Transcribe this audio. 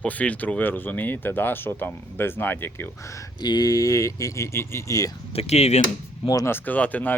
По фільтру ви розумієте, да, що там без натяків. І. Такий він, можна сказати, навіть.